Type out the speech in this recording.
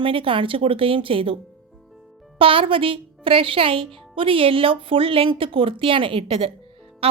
കാണിച്ചു കൊടുക്കുകയും ചെയ്തു. പാർവതി ഫ്രഷായി ഒരു yellow full length കുർത്തിയാണ് ഇട്ടത്.